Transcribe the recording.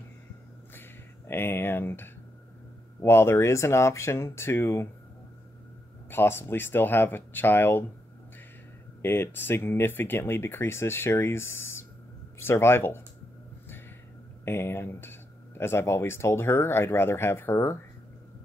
And while there is an option to possibly still have a child, it significantly decreases Sherry's survival. And as I've always told her, I'd rather have her.